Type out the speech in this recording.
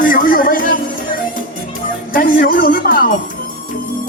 หิวอยู่ไหมฮะ ยังหิวอยู่หรือเปล่า?